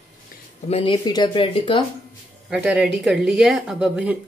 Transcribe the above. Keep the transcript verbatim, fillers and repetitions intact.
मैंने पीटा ब्रेड का आटा रेडी कर लिया है। अब अब।